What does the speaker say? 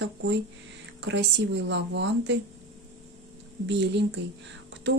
Такой красивой лаванды, беленькой. Кто